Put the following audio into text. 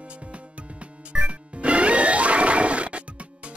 (no speech)